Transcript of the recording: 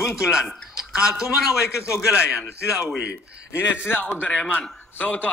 Puntland Khaatumana way ka soo gelayaan. Sidaa weeye inay sidaa u dareemaan sababtoo.